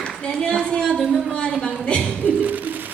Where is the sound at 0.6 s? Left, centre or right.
Left.